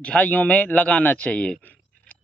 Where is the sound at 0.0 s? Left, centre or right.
Left.